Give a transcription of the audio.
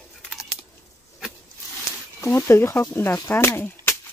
Có một từ cái khó là cá này.